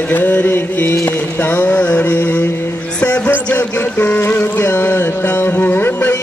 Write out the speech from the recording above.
नगर के तारे सब जग को ज्ञाता हो।